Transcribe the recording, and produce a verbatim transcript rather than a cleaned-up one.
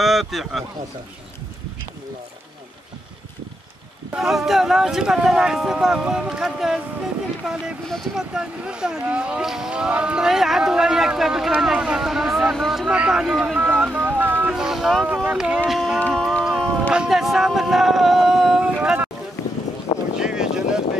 الفاتحة. عبد الله شما تنخس باخو مقدس نزل بالي قلنا شما تاني ورداني ما يعدوا وياك بكرة نك تمسر شما تاني الورداني قدس الله. وجيبي جنات.